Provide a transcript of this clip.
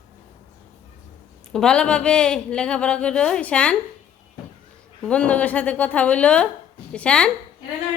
ভালোভাবে লেখাপড়া করো ঈশান, বন্ধুদের সাথে কথা বলো ঈশান।